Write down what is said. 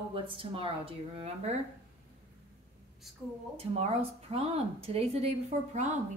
What's tomorrow? Do you remember? School. Tomorrow's prom. Today's the day before prom. We